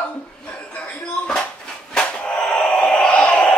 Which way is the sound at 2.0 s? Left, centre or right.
Centre.